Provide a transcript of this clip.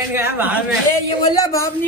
ये बोल रहा बाप नहीं।